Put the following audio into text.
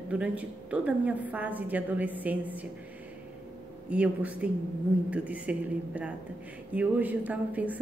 Durante toda a minha fase de adolescência. E eu gostei muito de ser lembrada. E hoje eu estava pensando.